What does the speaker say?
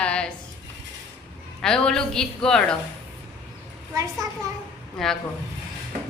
બસ, હવે ઓલું ગીત ગોળો. વરસાદ. હા, ગો.